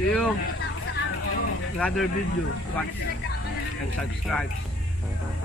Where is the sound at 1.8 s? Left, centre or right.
Centre.